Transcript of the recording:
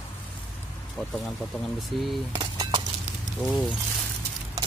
Potongan-potongan besi. Tuh.